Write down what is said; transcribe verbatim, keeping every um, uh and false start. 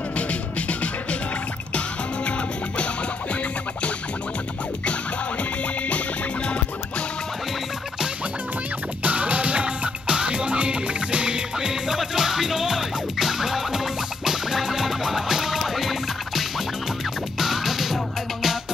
Ito na ang mga bigatin. Mahilig na kumain. Wala ibang iisipin. Sa Batchoy Pinoy! Tapos na nakahain. Kami raw ay mga